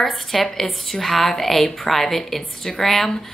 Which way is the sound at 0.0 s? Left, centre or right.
Centre.